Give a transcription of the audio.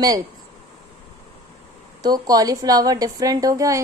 Milk. तो cauliflower different हो गया।